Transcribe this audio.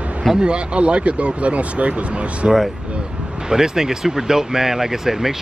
I mean, I like it though, because I don't scrape as much. So, right. Yeah. But this thing is super dope, man. Like I said, make sure